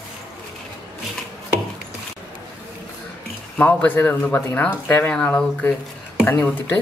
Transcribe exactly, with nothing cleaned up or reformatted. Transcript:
மாவு பிசைறது வந்து பார்த்திங்கன்னா தேவையான அளவுக்கு தண்ணி ஊற்றிட்டு.